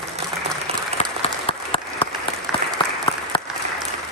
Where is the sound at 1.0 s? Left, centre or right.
Left.